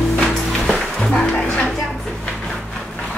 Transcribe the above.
大概像这样子。